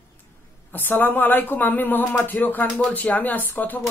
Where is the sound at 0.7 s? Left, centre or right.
Left.